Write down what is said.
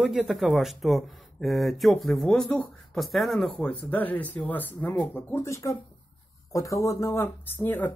Такова, что теплый воздух постоянно находится. Даже если у вас намокла курточка от холодного снега,